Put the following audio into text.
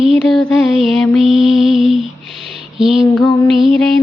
இருதயமே, எங்கும்.